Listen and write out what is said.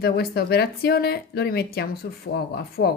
Da questa operazione lo rimettiamo sul fuoco, a fuoco.